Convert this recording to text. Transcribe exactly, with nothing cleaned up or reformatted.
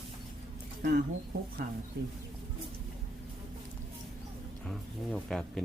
ห้าหกหกห้าสิ อ๋อมีโอกาสเป็น